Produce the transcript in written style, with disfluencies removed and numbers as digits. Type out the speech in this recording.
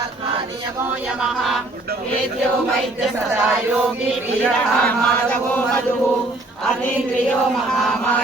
నియమో M వేద్యో వైద్య సదా యోగి వీరః మాధవో మధుః అతీంద్రియో మహామాయా.